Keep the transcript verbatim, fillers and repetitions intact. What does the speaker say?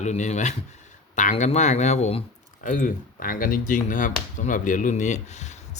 รุ่นนี้ไหม ต่างกันมากนะครับผมเออต่างกันจริง ๆ นะครับสำหรับเหรียญรุ่นนี้